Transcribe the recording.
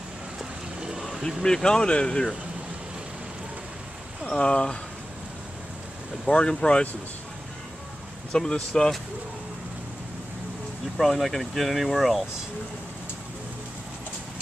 You can be accommodated here at bargain prices. And some of this stuff you're probably not going to get anywhere else.